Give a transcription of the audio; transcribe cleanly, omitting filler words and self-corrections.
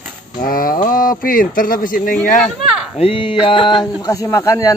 Nah, oh pinter tapi si Neng ya. Iya, kasih makan ya.